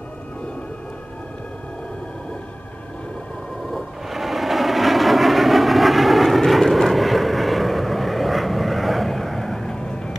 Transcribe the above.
(no speech)